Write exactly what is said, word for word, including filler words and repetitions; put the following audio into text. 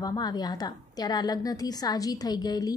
આવ્યા હતા. ત્યારે આ લગ્નથી સાજી થઈ ગયેલી.